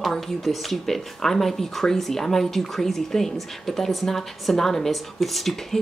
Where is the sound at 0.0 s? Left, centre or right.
Centre.